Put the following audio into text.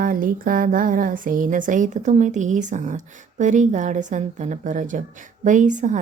लिखा दारा सेन सहित तुम ती संहार। परी गाढ़ संतन पर जब भई।